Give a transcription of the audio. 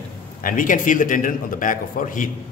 And we can feel the tendon on the back of our heel.